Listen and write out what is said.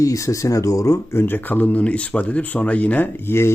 Sesine doğru önce kalınlığını ispat edip sonra yine Y.